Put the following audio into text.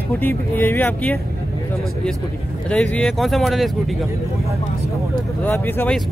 Scooty ये भी आपकी है? ये स्कूटी, अच्छा ये कौन सा मॉडल है स्कूटी का? 2020 का भाई।